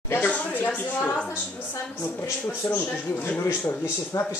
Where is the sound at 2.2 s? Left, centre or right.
Left.